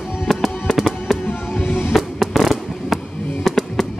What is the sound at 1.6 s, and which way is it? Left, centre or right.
Music, left.